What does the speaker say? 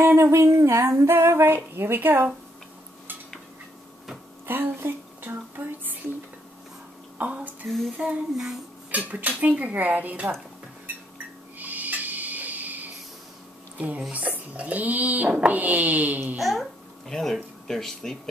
And a wing on the right. Here we go. The little birds sleep all through the night. Okay, put your finger here, Addie. Look. They're sleeping. Yeah, they're sleeping.